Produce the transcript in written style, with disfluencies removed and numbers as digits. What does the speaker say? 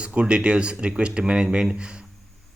School details, request management.